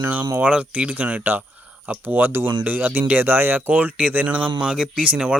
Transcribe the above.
നമ്മൾ വളർത്തിയെടുക്കണം കേട്ടോ. അപ്പോൾ അതുകൊണ്ട് അതിന്റേതായ ക്വാളിറ്റി തന്നെയാണ് നമ്മ ഗപ്പീസിനെ.